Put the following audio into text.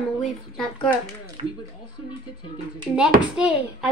Away from that girl. Next day, I